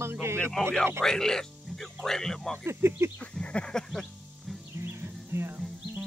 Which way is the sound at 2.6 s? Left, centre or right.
Right.